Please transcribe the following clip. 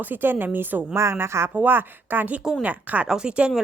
อกซิเจนเนี่ยมีสูงมากนะคะ เพราะว่าการที่กุ้งเนี่ยขาดออกซิเจน